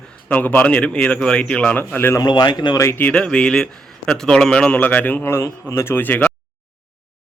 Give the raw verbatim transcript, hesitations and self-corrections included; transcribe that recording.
നമുക്ക് പറഞ്ഞുതരും ഏതൊക്കെ വെറൈറ്റികളാണ്, അല്ലെങ്കിൽ നമ്മൾ വാങ്ങിക്കുന്ന വെറൈറ്റിയുടെ വെയിൽ എത്രത്തോളം വേണം എന്നുള്ള കാര്യങ്ങൾ ഒന്ന് ചോദിച്ചേക്കാം.